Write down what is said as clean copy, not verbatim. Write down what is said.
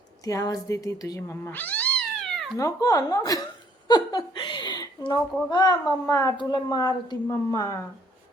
ती आवाज देते तुझी मम्मा. नको नको नको का मम्मा, तुला मारती मम्मा.